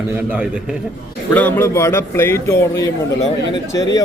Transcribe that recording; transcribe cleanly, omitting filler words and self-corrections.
കണ്ടോ ഇത്. ഇവിടെ നമ്മൾ വട പ്ലേറ്റ് ഓർഡർ ചെയ്യുമ്പോൾ ഉണ്ടല്ലോ, ഇങ്ങനെ ചെറിയ.